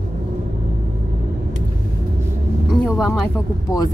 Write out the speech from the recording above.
Eu v-am mai făcut poză.